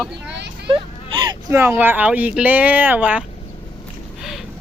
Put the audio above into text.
น้องว่าเอาอีกแล้วว่ะ